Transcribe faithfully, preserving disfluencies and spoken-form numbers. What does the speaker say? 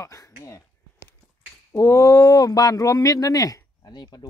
นี่ โอ้บ้านรวมมิตรนะนี่ อันนี้ประดู